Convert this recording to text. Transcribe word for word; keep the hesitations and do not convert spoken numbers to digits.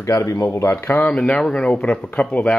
Gotta Be Mobile dot com, and now we're gonna open up a couple of apps.